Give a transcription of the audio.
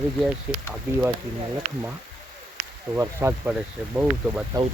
આવી ગયા છે આદિવાસી મલકમાં. તો વરસાદ પડે છે બહુ, તો બતાવું.